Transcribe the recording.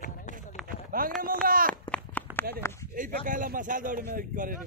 भाग रे मौगा। यही पे कहला मसाल दौड़ में करे।